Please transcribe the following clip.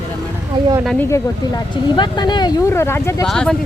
ಅಯ್ಯೋ, ನನಗೆ ಗೊತ್ತಿಲ್ಲ ಆ್ಯಕ್ಚುಲಿ. ಇವತ್ತು ತಾನೇ ಇವರು ರಾಜ್ಯಾಧ್ಯಕ್ಷರು ಬಂದು.